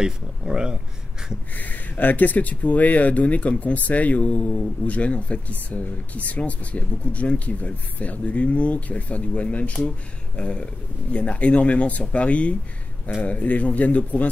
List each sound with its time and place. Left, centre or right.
0.0 s speech: centre
1.5 s a man's voice: left